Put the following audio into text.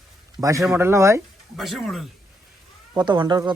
22-এর model না ভাই? 22-এর model. কত ঘন্টার?